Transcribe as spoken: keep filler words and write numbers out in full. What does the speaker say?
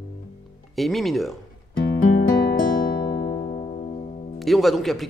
et Mi mineur. Et on va donc appliquer